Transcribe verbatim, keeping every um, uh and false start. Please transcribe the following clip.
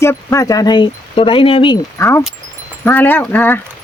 จี๊ยบพระอาจารย์ให้ตัวใดเนี่ยวิ่ง เอา มาแล้วนะคะ